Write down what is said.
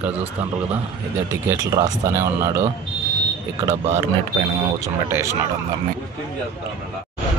ఇక్కడ చూస్తున్నారు కదా, ఇదే టికెట్లు రాస్తానే ఉన్నాడు. ఇక్కడ బార్నెట్ పైన కూర్చోబెట్టేసినాడు అందరినీ.